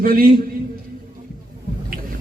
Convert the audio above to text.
Ali.